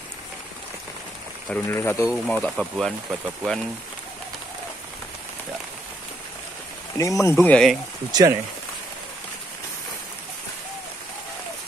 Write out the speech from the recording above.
Baru nilai satu mau tak babuan, buat babuan. Ya. Ini mendung ya, hujan ya.